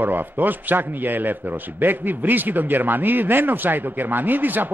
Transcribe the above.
Αυτός ψάχνει για ελεύθερο συμπαίκτη, βρίσκει τον Κερμανίδη, δεν είναι offside ο Κερμανίδης.